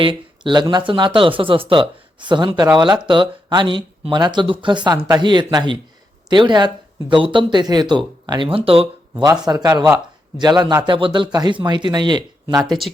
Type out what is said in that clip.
लग्नाचं नातं असंच असतं, सहन करावं लागतं आणि मनातलं दुःख सांगताही येत नाही. तेवढ्यात गौतम तेथे येतो आणि म्हणतो, वा सरकार वा, ज्याला नात्याबद्दल काहीच माहिती नाहीये, नात्याची.